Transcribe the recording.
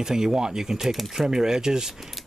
Anything you want. You can take and trim your edges.